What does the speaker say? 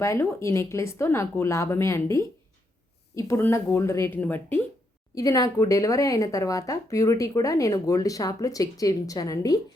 రూపాయలు ఈ నెక్లెస్తో నాకు లాభమే అండి, ఇప్పుడున్న గోల్డ్ రేటుని బట్టి. ఇది నాకు డెలివరీ అయిన తర్వాత ప్యూరిటీ కూడా నేను గోల్డ్ షాప్లో చెక్ చేయించానండి.